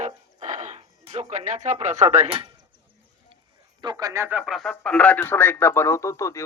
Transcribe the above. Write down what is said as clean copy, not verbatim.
जो कन्याचा प्रसाद आहे तो कन्याचा प्रसाद 15 दिवसाला एकदा बनवतो तो.